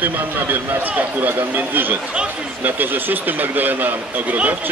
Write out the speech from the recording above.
Anna Biernacka, Huragan Międzyrzec. Na torze szóstym Magdalena Ogrodowczyk.